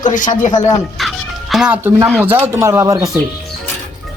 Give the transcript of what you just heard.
করে সাজিয়ে ফেলেন। না, তুমি নামো, যাও তোমার বাবার কাছে।